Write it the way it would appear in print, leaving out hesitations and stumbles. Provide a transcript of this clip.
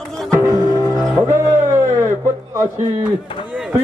Oke, put asi.